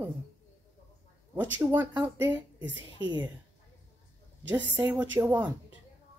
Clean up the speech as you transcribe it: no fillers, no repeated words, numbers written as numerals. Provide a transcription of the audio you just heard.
What you want out there is here. Just say what you want.